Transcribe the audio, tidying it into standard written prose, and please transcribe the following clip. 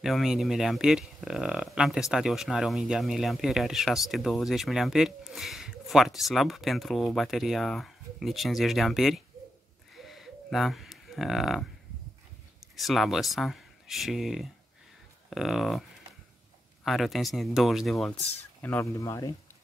De 1000 de miliamperi. L-am testat eu și nu are 1000 de miliamperi, are 620 miliamperi. Foarte slab pentru bateria de 50 de amperi. Da? Slab ăsta și are o tensiune de 20 de volți, enorm de mare.